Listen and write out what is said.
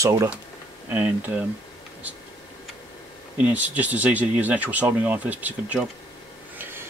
Solder, and it's just as easy to use an actual soldering iron for this particular job.